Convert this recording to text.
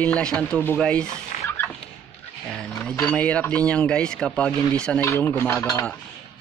Lang siyang tubo guys. Yan, medyo mahirap din yan guys kapag hindi sanay yung gumagawa.